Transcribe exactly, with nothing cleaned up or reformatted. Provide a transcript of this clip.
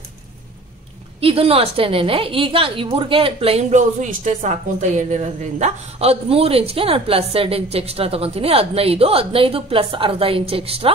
ಇದನ್ನು ಅಷ್ಟೇನೆ. ಈಗ ಇವ್ರಿಗೆ ಪ್ಲೈನ್ ಬ್ಲೌಸು ಇಷ್ಟೇ ಸಾಕು ಅಂತ ಹೇಳಿರೋದ್ರಿಂದ ಹದಿಮೂರು ಇಂಚ್ಗೆ ನಾನು ಪ್ಲಸ್ ಎರಡು ಇಂಚ್ ಎಕ್ಸ್ಟ್ರಾ ತಗೊಂತೀನಿ. ಹದಿನೈದು ಹದಿನೈದು ಪ್ಲಸ್ ಅರ್ಧ ಇಂಚ್ ಎಕ್ಸ್ಟ್ರಾ.